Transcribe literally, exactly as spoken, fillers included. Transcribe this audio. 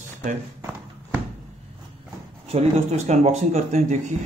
है। चलिए दोस्तों इसका अनबॉक्सिंग करते हैं। देखिए।